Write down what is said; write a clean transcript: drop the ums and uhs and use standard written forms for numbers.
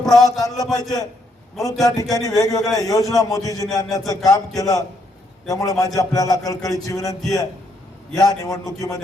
प्रवाहात आणलं पाहिजे म्हणून त्या ठिकाणी वेगवेगळ्या योजना मोदीजींनी आणण्याचं काम केलं. त्यामुळे माझी आपल्याला कळकळीची विनंती आहे, या निवडणुकीमध्ये.